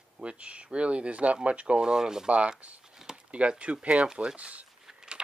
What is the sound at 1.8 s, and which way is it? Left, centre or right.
Speech, centre.